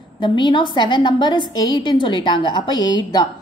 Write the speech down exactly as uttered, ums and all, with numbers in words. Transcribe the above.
The mean of seven number is எயிட்னு சொல்லிட்டாங்க. அப்போ eight தான்.